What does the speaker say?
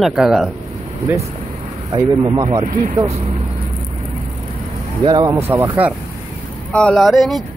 Una cagada, ¿ves? Ahí vemos más barquitos. Y ahora vamos a bajar a la arenita.